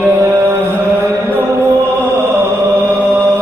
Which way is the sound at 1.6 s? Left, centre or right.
Right.